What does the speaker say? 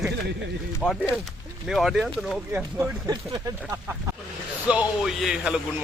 Audience, ni audience no kiya. So, yeah, hello, good.